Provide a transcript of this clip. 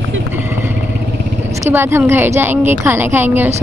उसके बाद हम घर जाएंगे, खाना खाएंगे और।